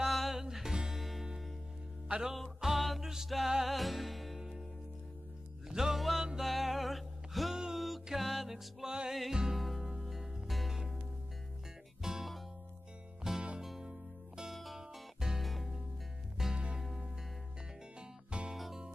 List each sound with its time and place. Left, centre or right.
0.0 s music: centre
2.0 s music: centre
2.3 s music: centre
5.7 s music: centre
8.8 s music: centre
9.1 s music: centre
12.0 s music: centre
14.5 s music: centre
18.5 s music: centre